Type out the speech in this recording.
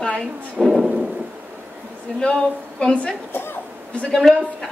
בית, וזה לא קונספט, וזה גם לא הפתעה.